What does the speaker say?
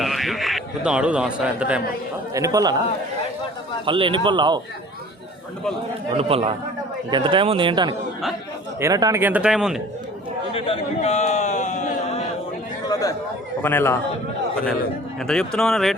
చూద్దాం, అడుగుదాం సార్ ఎంత టైం పడుతుందో. ఎన్ని పళ్ళనా? పళ్ళు ఎన్ని పళ్ళు? ఆవు రెండు పళ్ళ. ఇంకెంత టైం ఉంది తినటానికి? తినటానికి ఎంత టైం ఉంది? ఒక నెల. ఒక నెల. ఎంత చెప్తున్నావు అన్న రేట్?